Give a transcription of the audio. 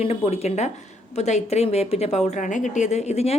വീണ്ടും പൊടിക്കണ്ട. അപ്പോൾ ഇതാ ഇത്രയും വേപ്പിന്റെ പൗഡറാണ് കിട്ടിയത്. ഇത് ഞാൻ